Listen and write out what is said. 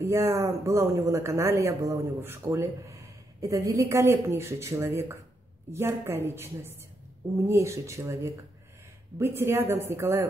Я была у него на канале, я была у него в школе. Это великолепнейший человек, яркая личность, умнейший человек. Быть рядом с Николаем